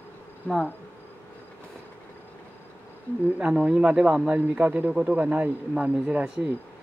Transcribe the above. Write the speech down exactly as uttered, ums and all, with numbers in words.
まあ、あの今ではあんまり見かけることがない、まあ、珍しい。